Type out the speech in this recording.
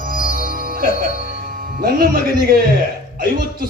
ನನ್ನ ಮಗನಿಗೆ 50.